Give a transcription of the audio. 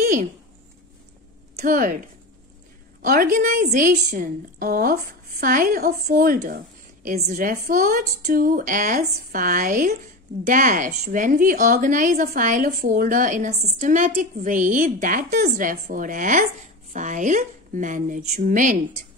Third, organization of file or folder is referred to as file dash. When we organize a file or folder in a systematic way, that is referred as file management.